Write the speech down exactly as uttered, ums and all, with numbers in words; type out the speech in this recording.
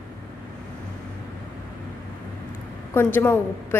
கொஞ்சமாக உப்பு.